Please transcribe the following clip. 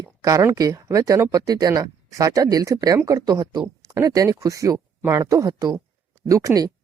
કારણ કે હવે તેનો પતિ તેના સાચા દિલથી પ્રેમ કરતો હતો અને તેની ખુશીઓ માણતો હતો. દુઃખની.